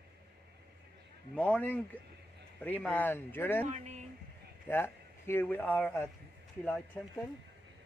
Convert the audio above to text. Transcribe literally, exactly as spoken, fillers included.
Morning, Rima and Jiren. Morning. Yeah, here we are at Kailai Temple.